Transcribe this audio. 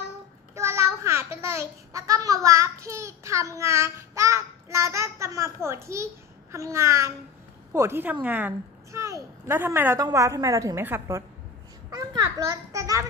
ตัวเราหายไปเลย แล้วก็มา warp ที่ทำงานแล้วเราได้จะมาโผล่ที่ทำงาน โผล่ที่ทำงาน ใช่ แล้วทำไมเราต้อง warp ทำไมเราถึงไม่ขับรถ ไม่ต้องขับรถจะได้